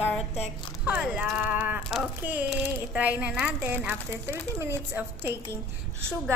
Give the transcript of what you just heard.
Tech Cola. Okay, itry na natin after 30 minutes of taking sugar.